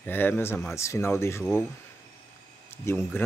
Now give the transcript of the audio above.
É, meus amados, final de jogo de um grande.